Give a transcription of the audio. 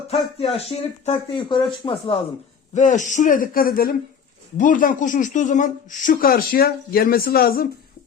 Tak diye aşağı inip tak diye yukarıya çıkması lazım. Ve şuraya dikkat edelim. Buradan kuş uçtuğu zaman şu karşıya gelmesi lazım.